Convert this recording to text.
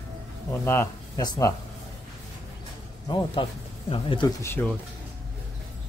Вона м'ясна. Ну, отак. І тут ще от.